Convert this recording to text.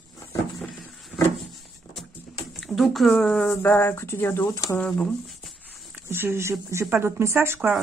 Donc, bah, que te dire d'autre? Bon, j'ai pas d'autres messages, quoi.